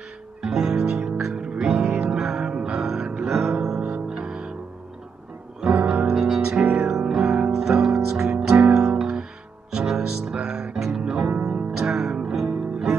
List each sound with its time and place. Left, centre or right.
0.4 s music: centre
5.6 s music: centre
6.0 s music: centre
6.9 s music: centre